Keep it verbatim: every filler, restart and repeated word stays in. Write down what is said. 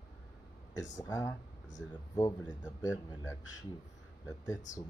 עזרה זה לבוא ולדבר ולהקשיב, לתת תשומת.